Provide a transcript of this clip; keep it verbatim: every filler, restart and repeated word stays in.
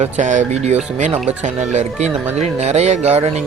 வீடியோஸுமே நம்ம சேனலில் இருக்குது. இந்த மாதிரி நிறைய கார்டனிங்.